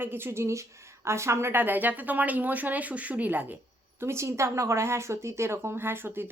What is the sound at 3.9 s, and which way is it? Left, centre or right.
A woman's voice, right.